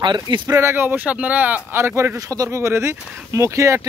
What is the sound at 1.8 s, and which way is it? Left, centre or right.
Speech, right.